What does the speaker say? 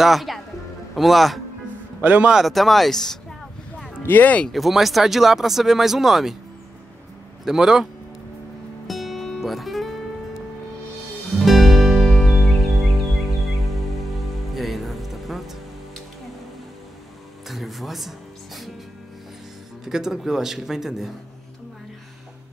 Tá. Obrigada. Vamos lá. Valeu, Mara. Até mais. Tchau, obrigada. E, hein, eu vou mais tarde lá pra saber mais um nome. Demorou? Bora. E aí, Nanda, tá pronta? Tá nervosa? Sim. Fica tranquilo, acho que ele vai entender. Tomara.